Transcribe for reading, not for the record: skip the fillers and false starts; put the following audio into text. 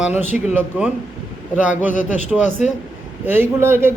মানসিক লক্ষণ, রাগও যথেষ্ট আছে। এইগুলাকে।